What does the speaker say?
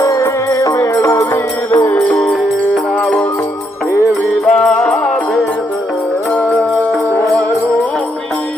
मिळविले नाव ठेविला भेद. स्वरूपी.